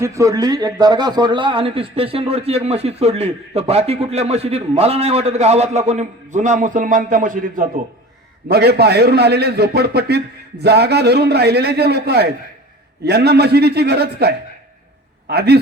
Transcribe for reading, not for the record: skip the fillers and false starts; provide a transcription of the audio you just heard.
सोडली, एक दर्गा सोडला आणि ती स्टेशन रोडची एक मशीद सोडली, तर बाकी कुठल्या मशिदीत मला नाही वाटत गावातला कोणी जुना मुसलमान त्या मशिदीत जातो. मग हे बाहेरून आलेले झोपडपट्टीत जागा धरून राहिलेले जे लोक आहेत, यांना मशिदीची गरज काय? आधी.